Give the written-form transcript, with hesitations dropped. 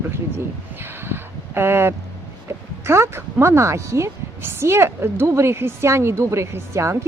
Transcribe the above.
Людей. Как монахи, все добрые христиане и добрые христианки.